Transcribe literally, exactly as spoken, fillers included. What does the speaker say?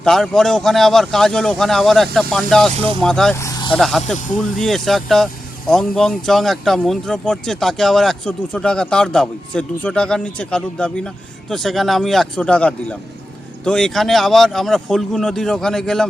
তারপরে ওখানে আবার কাজ হলো, ওখানে আবার একটা পান্ডা আসলো, মাথায় একটা হাতে ফুল দিয়ে সে একটা অং বং চং একটা মন্ত্র পড়ছে, তাকে আবার একশো দুশো টাকা তার দাবি, সে দুশো টাকার নিচে কারুর দাবি না। তো সেখানে আমি একশো টাকা দিলাম। তো এখানে আবার আমরা ফল্গু নদীর ওখানে গেলাম।